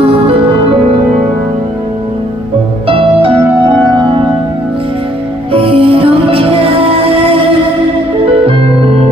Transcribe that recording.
이렇게.